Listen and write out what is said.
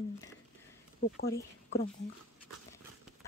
목걸이 그런 건가?